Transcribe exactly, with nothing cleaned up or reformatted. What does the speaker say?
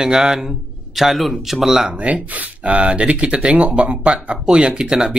Dengan calon cemerlang eh. Uh, jadi kita tengok bab empat apa yang kita nak.